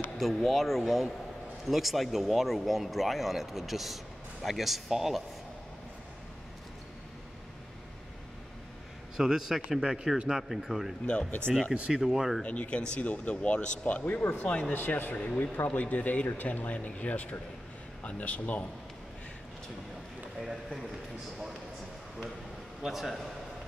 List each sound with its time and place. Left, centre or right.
0.2 s speech: centre
9.1 s a man's voice: centre
11.1 s speech: left
11.7 s speech: right
12.0 s speech: centre
12.4 s speech: left
14.7 s speech: left
15.1 s speech: left
20.3 s speech: centre
22.8 s speech: centre